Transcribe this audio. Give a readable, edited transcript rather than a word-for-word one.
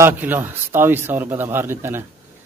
10 کلو 2700 روپے دا بھر ݙتے نے۔